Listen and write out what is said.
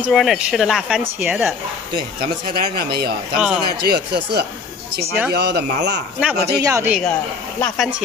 桌那吃的辣番茄的。对，咱们菜单上没有，咱们菜单只有特色，青花椒的麻辣。那我就要这个辣番茄。